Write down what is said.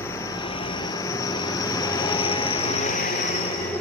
(no speech)